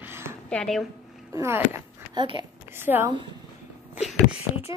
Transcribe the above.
Yeah, I do. No, I don't. Okay, so she just.